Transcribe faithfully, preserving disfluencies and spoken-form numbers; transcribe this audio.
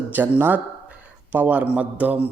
জান্নাত পাওয়ার মাধ্যম।